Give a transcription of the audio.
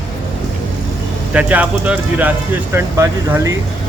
त्याच्या अगोदर जी राजकीय स्टंटबाजी झाली.